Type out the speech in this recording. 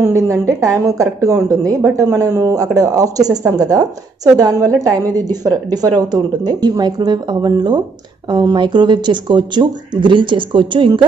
ఉండిందంటే time కరెక్ట్గా ఉంటుంది. But మనము అక్కడ ఆఫ్ చేసేస్తాం కదా, సో దానివల్ల టైం ఇది డిఫర్ అవుతూ ఉంటుంది. ఈ మైక్రోవేవ్ అవెన్లో మైక్రోవేవ్ చేసుకోవచ్చు, గ్రిల్ చేసుకోవచ్చు, ఇంకా.